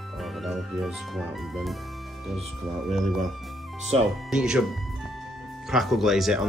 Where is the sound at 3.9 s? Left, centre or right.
Right.